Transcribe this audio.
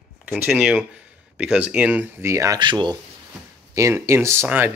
Continue, because in the actual, inside